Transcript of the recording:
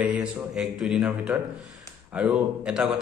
আহি আছোঁ 1-2 দিনৰ ভিতৰত। আৰু এটা কথা।